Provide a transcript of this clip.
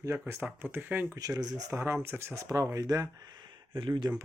Якось так, потихеньку через Інстаграм ця вся справа йде. Людям.